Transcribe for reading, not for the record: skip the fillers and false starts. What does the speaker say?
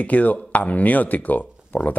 Líquido amniótico. Por lo